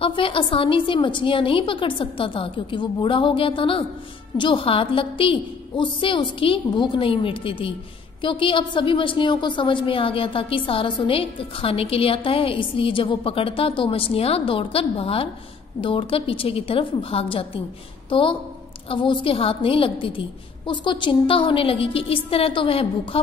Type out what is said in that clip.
अब वह आसानी से मछलियां नहीं पकड़ सकता था क्योंकि वो बूढ़ा हो गया था ना। जो हाथ लगती उससे उसकी भूख नहीं मिटती थी, क्योंकि अब सभी मछलियों को समझ में आ गया था कि सारस उन्हें खाने के लिए आता है, इसलिए जब वो पकड़ता तो मछलियां दौड़कर पीछे की तरफ भाग जाती, तो अब वो उसके हाथ नहीं लगती थी। उसको चिंता होने लगी कि इस तरह तो वह भूखा।